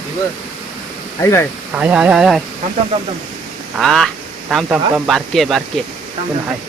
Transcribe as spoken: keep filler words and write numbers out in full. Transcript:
आहे काय? हाय हाय हाय हाय. थांब थांब थांब थांब. हा, थांब थांब थांब, बारकी आहे, बारकी आहे पण हाय.